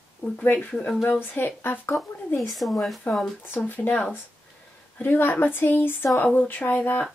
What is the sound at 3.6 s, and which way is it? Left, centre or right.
A woman's voice, left.